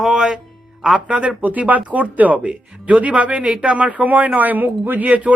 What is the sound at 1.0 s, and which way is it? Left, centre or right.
Speech, right.